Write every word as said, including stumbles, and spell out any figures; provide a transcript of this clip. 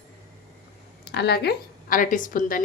అలాగే అర tea spoon ధనియాల.